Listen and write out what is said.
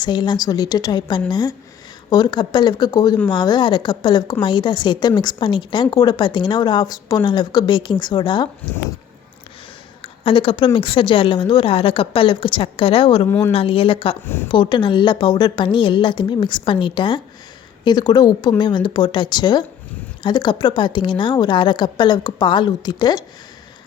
செய்யலாம்னு சொல்லிட்டு ட்ரை பண்ணேன். ஒரு கப் அளவுக்கு கோதுமை மாவு, அரை கப் அளவுக்கு மைதா சேர்த்து மிக்ஸ் பண்ணிக்கிட்டேன். கூட பார்த்திங்கன்னா ஒரு 1/2 ஸ்பூன் அளவுக்கு பேக்கிங் சோடா. அதுக்கப்புறம் மிக்சர் ஜாரில் வந்து ஒரு அரை கப் அளவுக்கு சர்க்கரை, ஒரு 3-4 ஏலக்காய் போட்டு நல்லா பவுடர் பண்ணி எல்லாத்தையுமே மிக்ஸ் பண்ணிட்டேன். இது கூட உப்புமே வந்து போட்டாச்சு. அதுக்கப்புறம் பார்த்திங்கன்னா ஒரு அரை கப் அளவுக்கு பால் ஊற்றிட்டு.